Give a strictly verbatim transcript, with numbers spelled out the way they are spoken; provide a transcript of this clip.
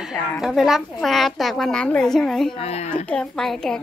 ก็ไปรับมาจากวันนั้นเลยใช่ไหมที่แกไปแก